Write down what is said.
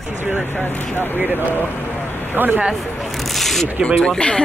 He's really fun. He's not weird at all. I want to pass. Just give me one.